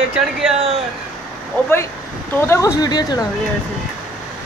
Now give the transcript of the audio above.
चढ़ गया। ओ भाई तोते को सीढ़ियाँ चढ़ा गया ऐसे।